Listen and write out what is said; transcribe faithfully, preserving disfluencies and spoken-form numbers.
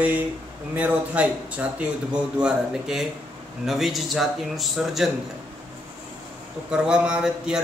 ઉમેરો થાય જાતિ ઉદ્ભવ દ્વારા, એટલે કે નવી જ જાતિનું સર્જન થાય તો કરવામાં આવે ત્યારે.